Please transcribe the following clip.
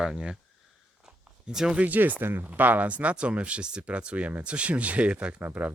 Więc ja mówię, gdzie jest ten balans, na co my wszyscy pracujemy, co się dzieje tak naprawdę?